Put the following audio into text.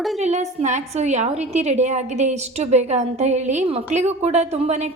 ನೋಡಿದ್ರೆಲ್ಲ snacks ಯಾವ ರೀತಿ ready ಆಗಿದೆ ಇಷ್ಟು ಬೇಗ ಅಂತ ಹೇಳಿ. ಮಕ್ಕಳಿಗೂ ಕೂಡ ತುಂಬಾ.